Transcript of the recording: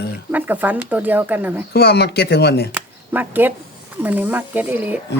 มันก็ฝันตัวเดียวกันน่ะแหม คือว่ามักเก็ตถึงวันนี้ มักเก็ต มื้อนี้มักเก็ตอีหลี